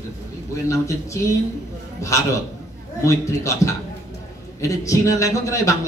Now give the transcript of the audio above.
বইয়ের নাম হচ্ছে চীন ভারত মৈত্রী কথা। এটা চীনা লেখকেরাই বাংলা।